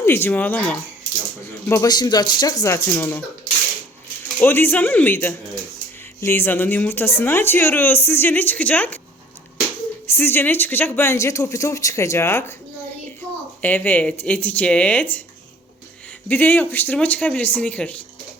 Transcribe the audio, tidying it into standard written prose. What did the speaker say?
Anneciğim ağlama. Yapacağım. Baba şimdi açacak zaten onu. O Liza'nın mıydı? Evet. Liza'nın yumurtasını açıyoruz. Sizce ne çıkacak? Sizce ne çıkacak? Bence topi top çıkacak. Lollipop. Evet, etiket. Bir de yapıştırma çıkabilir, sneaker.